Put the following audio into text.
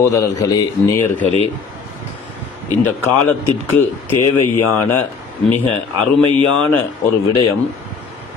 சகோதரர்களே, நேயர்களே, இந்த காலத்திற்கு தேவையான மிக அருமையான ஒரு விடயம்.